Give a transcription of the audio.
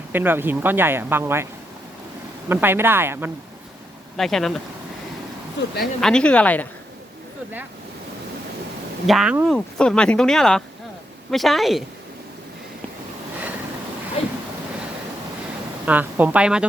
เป็นแบบหินก้อนใหญ่อะบังไว้ มันไปไม่ได้อะมันได้แค่นั้นอะ สุดแล้วใช่ไหม อันนี้คืออะไรเนี่ย สุดแล้ว ยังสุดหมายถึงตรงเนี้ยเหรอ เออ ไม่ใช่ อ่ะ ผมไปมาจน